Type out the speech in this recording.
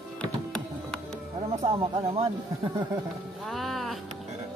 Para masama ka naman. Ah.